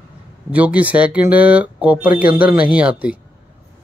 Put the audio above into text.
जो कि second copper के अंदर नहीं आती।